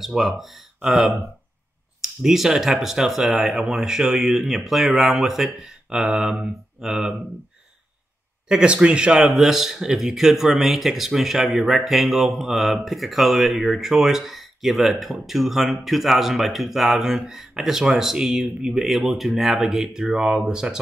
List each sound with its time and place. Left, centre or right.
0.0 s speech: centre
2.0 s speech: centre
8.5 s speech: centre